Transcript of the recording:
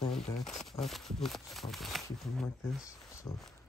Sandbags up. Oops, I'll just keep them like this. So.